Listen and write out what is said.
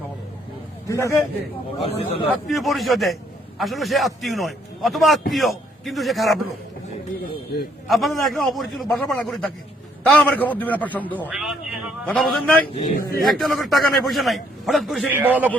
ঠিক আছে, আত্মীয় পরিচয় দেয়, আসলে সে আত্মীয় নয়, অথবা আত্মীয় কিন্তু সে খারাপ লোক। আপনারা একটা অপরিচিত বাসা ভাড়া করে থাকে, তা আমার খবর দিবেন, আপনার সন্দেহ হয়। কথা বোঝেন নাই? একটা লোকের টাকা নাই, পয়সা নাই, হঠাৎ করে সে বড় লোক।